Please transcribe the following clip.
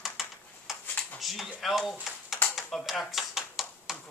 GL of x.